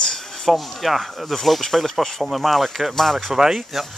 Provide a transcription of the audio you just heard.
Van ja, de verlopen spelerspas van Mark Verwij. Ja.